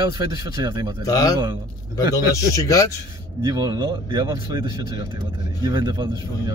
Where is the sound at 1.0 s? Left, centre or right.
Centre.